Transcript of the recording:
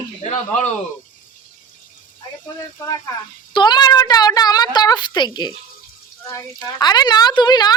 ধরো। তোমার ওটা ওটা আমার তরফ থেকে। আরে না, তুমি না।